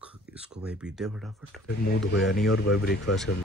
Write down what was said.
इसको भाई पीते हैं फटाफट। मुँह धोया नहीं और भाई ब्रेकफास्ट कर।